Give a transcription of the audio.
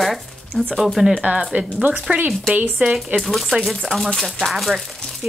Let's open it up. It looks pretty basic. It looks like it's almost a fabric.